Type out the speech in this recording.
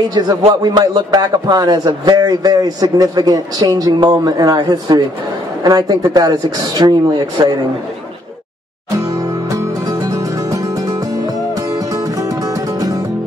Of what we might look back upon as a very, very significant changing moment in our history. And I think that that is extremely exciting.